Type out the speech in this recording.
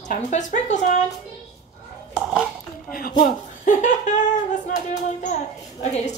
Time to put sprinkles on. Whoa. Let's not do it like that. Okay, just